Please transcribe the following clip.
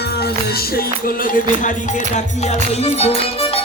সেই গোলক বিহারীকে ডাকিয়া লইব।